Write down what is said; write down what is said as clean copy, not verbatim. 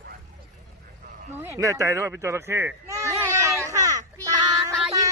แน่ใจนะว่าเป็นจระเข้ แน่ใจค่ะ ตายิ่ง